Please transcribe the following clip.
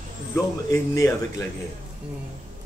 L'homme est né avec la guerre.